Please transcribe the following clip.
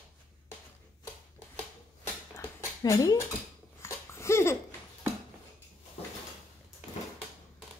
Ready?